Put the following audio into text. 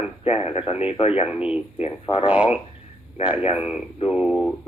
แจ้งและตอนนี้ก็ยังมีเสียงฟ้าร้อง นะยังดู